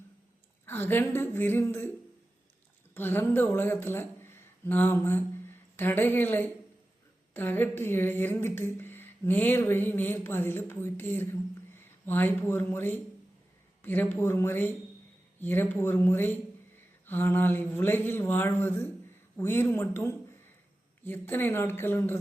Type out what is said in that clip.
அகண்டு விரிந்து பரந்த உலகத்தில் நாம் தடைகளை தகற்றி எறிந்துட்டு நேர் வழி நேர் பாதையில் போயிட்டே இருக்கணும். வாய்ப்பு ஒரு முறை, பிறப்பு ஒரு முறை, இறப்பு ஒரு முறை. ஆனால் இவ்வுலகில் வாழ்வது உயிர் மட்டும் எத்தனை நாட்கள்ன்றது.